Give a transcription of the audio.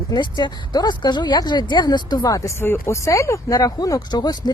То розкажу, як же діагностувати свою оселю на рахунок чогось.